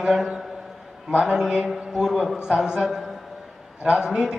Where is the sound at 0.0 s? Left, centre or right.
Centre.